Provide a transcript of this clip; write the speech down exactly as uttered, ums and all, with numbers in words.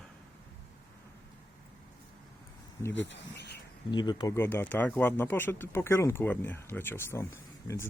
Niby, niby pogoda tak ładna, poszedł po kierunku ładnie, leciał stąd. Między